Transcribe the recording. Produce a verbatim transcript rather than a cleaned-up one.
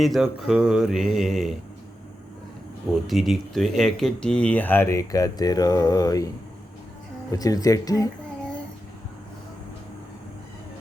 অক্ষরে অতিরিক্ত একটি হারেকাতে রয়, অতিরিক্ত একটি।